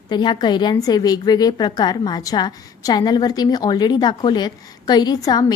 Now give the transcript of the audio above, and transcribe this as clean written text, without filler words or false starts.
तर ह्या कैऱ्यांचे वेगवेगळे प्रकार माझ्या चॅनलवरती मी ऑलरेडी दाखवले आहेत. कैरीचा.